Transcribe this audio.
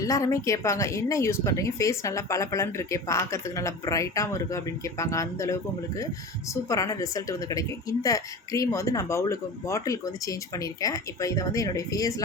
எல்லாருமே கேட்பாங்க, என்ன யூஸ் பண்ணுறீங்க, ஃபேஸ் நல்லா பளபளன்னு இருக்கே, பார்க்கறதுக்கு நல்லா ப்ரைட்டாகவும் இருக்குது அப்படின்னு கேட்பாங்க. அந்தளவுக்கு உங்களுக்கு சூப்பரான ரிசல்ட் வந்து கிடைக்கும். இந்த க்ரீம் வந்து நான் பாட்டிலுக்கு வந்து சேஞ்ச் பண்ணியிருக்கேன். இப்போ இதை வந்து என்னுடைய ஃபேஸில்.